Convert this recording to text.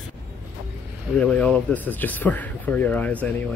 Really, all of this is just for your eyes anyway.